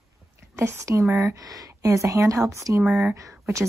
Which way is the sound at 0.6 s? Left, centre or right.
Right.